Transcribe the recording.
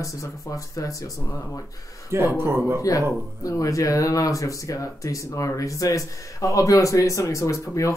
Like a 5 to 30 or something like that might. Yeah, probably work well with that. It would, yeah, and it allows you obviously to get that decent eye relief. So I'll be honest with you, it's something that's always put me off.